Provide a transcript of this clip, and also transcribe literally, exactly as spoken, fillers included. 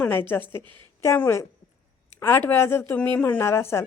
म्हणायचे असते. त्यामुळे आठ वेळा जर तुम्ही म्हणणार असाल.